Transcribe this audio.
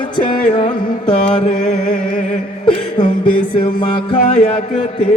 অন্তরে, বিষ মাখা এক।